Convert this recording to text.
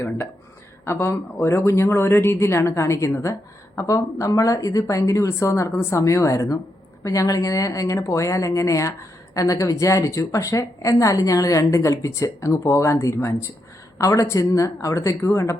ഉണ്ട്. അപ്പം ഓരോ കുഞ്ഞുങ്ങൾ ഓരോ രീതിയിലാണ് കാണിക്കുന്നത്. അപ്പം നമ്മൾ ഇത് പൈങ്കുനി ഉത്സവം നടക്കുന്ന സമയമായിരുന്നു. അപ്പം ഞങ്ങളിങ്ങനെ എങ്ങനെ പോയാൽ എങ്ങനെയാണ് എന്നൊക്കെ വിചാരിച്ചു. പക്ഷേ എന്നാലും ഞങ്ങൾ രണ്ടും കൽപ്പിച്ച് അങ്ങ് പോകാൻ തീരുമാനിച്ചു. അവിടെ ചെന്ന് അവിടുത്തെ ക്യൂ കണ്ടപ്പോൾ.